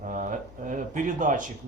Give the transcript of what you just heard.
Передатчик.